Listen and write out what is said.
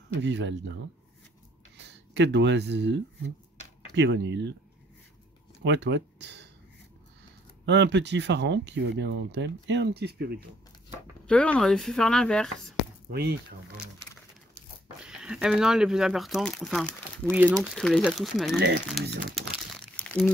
Vivaldin, Cadoiseux, Pyronil, What What, un petit Pharaon qui va bien dans le thème, et un petit Spiritomb. Tu vois, on aurait fait faire l'inverse. Oui, quand même. Et maintenant, les plus importants, enfin, oui et non, parce qu'on les a tous maintenant. Les plus importants.